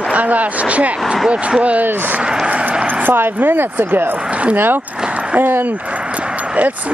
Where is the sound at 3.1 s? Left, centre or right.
Right.